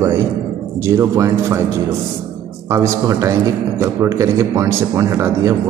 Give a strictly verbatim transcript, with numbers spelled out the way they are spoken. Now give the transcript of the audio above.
By zero point five zero. अब इसको हटाएंगे, कैलकुलेट करेंगे, पॉइंट से पॉइंट हटा दिया।